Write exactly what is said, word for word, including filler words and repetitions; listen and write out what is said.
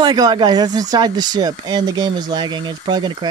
My god, guys, that's inside the ship, and the game is lagging. It's probably gonna crash.